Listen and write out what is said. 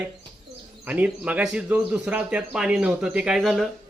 आणि मगाशी जो दुसरा त्यात पाणी नव्हतं ते काय झालं?